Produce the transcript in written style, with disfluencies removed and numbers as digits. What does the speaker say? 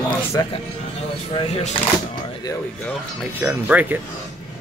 1 second. I know it's right here somewhere. All right, there we go. Make sure I didn't break it.